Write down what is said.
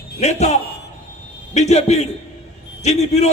নেতা বিজেপির, যিনি বিরোধী।